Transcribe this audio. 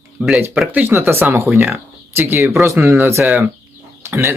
Блять, практично та сама хуйня. Тільки просто на це. Не,